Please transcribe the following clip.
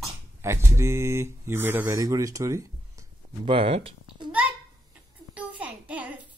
Actually, you made a very good story, but two sentences.